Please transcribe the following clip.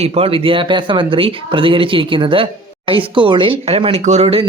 ഇപ്പോൾ വിദ്യാഭ്യാസ മന്ത്രി പ്രതികരിച്ചിരിക്കുന്നത്. ഹൈസ്കൂളിൽ അരമണിക്കൂറോട്.